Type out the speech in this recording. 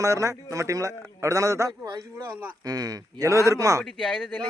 நம்ம டீம்ல அப்படிதானே தாத்தா? 70 இருக்குமா?